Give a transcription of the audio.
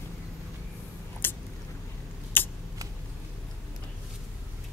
(no speech)